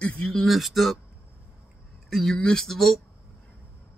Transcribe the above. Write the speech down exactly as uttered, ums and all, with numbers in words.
If you messed up and you missed the vote,